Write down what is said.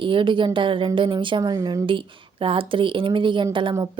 7:02 నుండి రాత్రి 8 గంటల 30.